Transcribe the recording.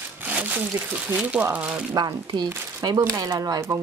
Đấy, dung dịch khử khí của bản thì máy bơm này là loại vòng.